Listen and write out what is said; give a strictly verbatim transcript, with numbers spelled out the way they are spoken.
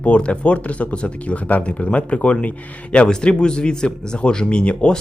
Port a Fortress, тобто це такий легендарний предмет прикольний. Я вистрибую звідси, знаходжу міні.